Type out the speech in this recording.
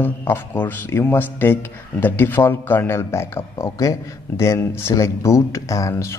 Of course, you must take the default kernel backup. Okay, then select boot and